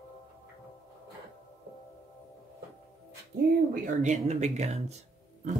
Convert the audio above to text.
Yeah, we are getting the big guns.